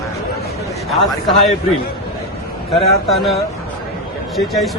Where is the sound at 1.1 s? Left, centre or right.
Centre.